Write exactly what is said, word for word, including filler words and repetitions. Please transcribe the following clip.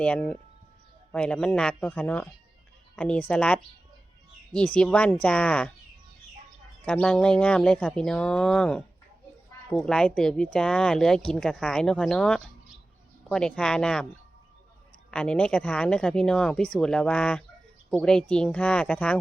ตน ไว้แล้วมันหนักเนาะค่ะเนาะ อันนี้สลัด ยี่สิบวันจ้า กำลังงามเลยค่ะพี่น้อง ปลูกหลายเติบอยู่จ้าเหลือกินก็ขายเนาะค่ะเนาะ พอได้ค่าน้ำ อันนี้ในกระถางเด้อค่ะพี่น้องพิสูจน์แล้วว่าปลูกได้จริงค่ะกระถาง